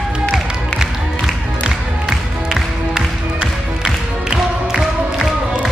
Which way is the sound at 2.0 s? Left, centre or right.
Centre.